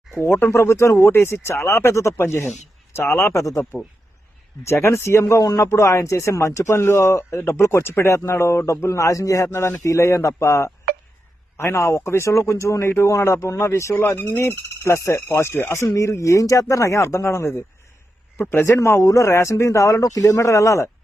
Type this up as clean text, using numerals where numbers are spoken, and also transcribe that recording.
కూటమి ప్రభుత్వాన్ని ఓటేసి చాలా పెద్ద తప్పు అని చేశాను, చాలా పెద్ద తప్పు. జగన్ సీఎంగా ఉన్నప్పుడు ఆయన చేసే మంచి పనులు, డబ్బులు ఖర్చు పెట్టేస్తున్నాడు, డబ్బులు నాశనం చేసేస్తున్నాడు అని ఫీల్ అయ్యాను తప్ప, ఆయన ఆ ఒక్క విషయంలో కొంచెం నెగిటివ్గా ఉన్నాడు తప్ప ఉన్న విషయంలో అన్నీ ప్లస్ పాజిటివ్. అసలు మీరు ఏం చేస్తున్నారు నాకేం అర్థం కావడం లేదు. ఇప్పుడు ప్రజెంట్ మా ఊర్లో రేషన్ బియ్యం రావాలంటే 1 కిలోమీటర్ వెళ్ళాలి.